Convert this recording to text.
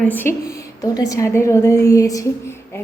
করেছি, তো ওটা ছাদে রোদে দিয়েছি।